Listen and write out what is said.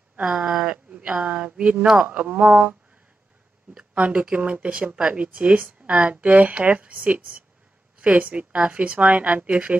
We know more on documentation part, which is they have six phase, phase 1 until phase.